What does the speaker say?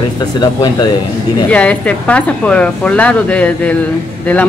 Esta se da cuenta del dinero. Ya, pasa por lado de la